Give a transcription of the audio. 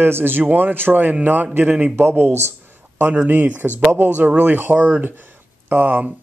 Is you want to try and not get any bubbles underneath, because bubbles are really hard.